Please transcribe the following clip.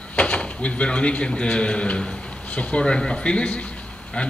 With Veronique and Socorro and Pafilis. And